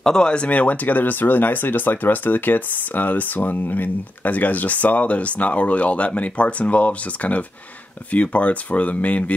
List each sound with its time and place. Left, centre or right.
0.0 s speech: centre
0.5 s speech: left